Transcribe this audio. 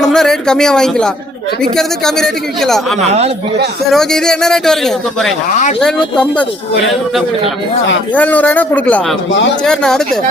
Rate கம்மியா வாங்கிக்கலாம், விற்கிறது கம்மி ரேட்டுக்கு விற்கலாம். சரி, ஓகே. இது என்ன ரேட் வருங்க? 750. 700 கொடுக்கலாம். சரிண்ணா, அடுத்து.